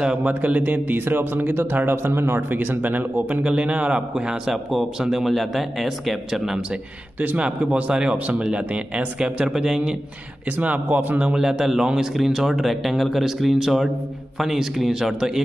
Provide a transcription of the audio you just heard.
बात कर लेते हैं तीसरे ऑप्शन की। तो थर्ड ऑप्शन में notification panel open कर लेना है और आपको यहाँ से आपको ऑप्शन मिल जाता है एस कैप्चर नाम से। तो इसमें आपके बहुत सारे ऑप्शन मिल जाते हैं। एस कैप्चर पर जाएंगे, इसमें आपको ऑप्शन मिल जाता है long screenshot, rectangle का screenshot, funny screenshot. तो एक